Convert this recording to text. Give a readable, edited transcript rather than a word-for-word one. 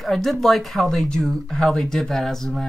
I did like how they did that as an